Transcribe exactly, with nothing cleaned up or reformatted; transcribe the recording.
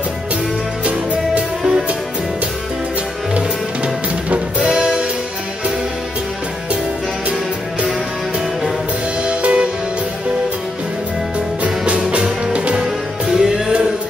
Here.